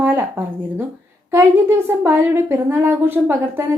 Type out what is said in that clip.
ബാല പറഞ്ഞിരുന്നു. കഴിഞ്ഞ ദിവസം ബാലയുടെ പിറന്നാൾ ആഘോഷം പകർത്താൻ.